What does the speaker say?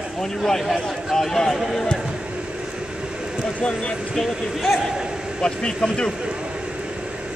On your right, your right. Watch Pete coming through.